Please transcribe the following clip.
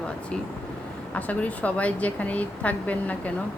আছি। আশা করি সবাই যেখানেই থাকবেন না কেন।